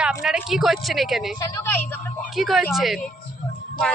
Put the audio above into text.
আপনারা কি করছেন এখানে? কি করছেন?